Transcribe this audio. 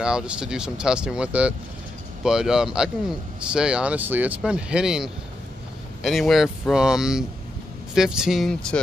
Now just to do some testing with it. But I can say honestly, it's been hitting anywhere from 15 to